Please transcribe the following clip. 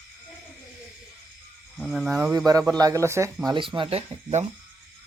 અને નાનો બી બરાબર લાગેલો છે માલિશ માટે એકદમ.